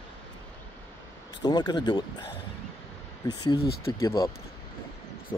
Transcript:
Still not going to do it. Refuses to give up. So.